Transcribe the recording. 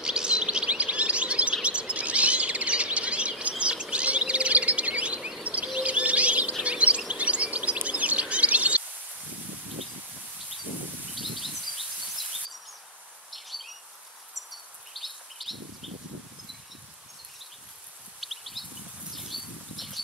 (no speech)